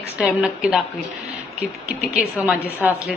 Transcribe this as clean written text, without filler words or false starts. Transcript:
Next time नक्की दाखवेल की किती केस माझे साचले.